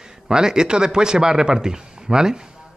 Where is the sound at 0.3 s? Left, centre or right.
Centre.